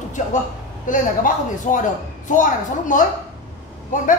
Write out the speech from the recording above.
Triệu cơ. Thế nên là các bác không thể so được. So này phải so lúc mới. Con bếp.